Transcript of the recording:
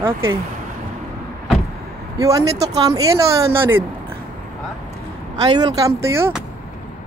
Okay. You want me to come in or no need? Huh? I will come to you.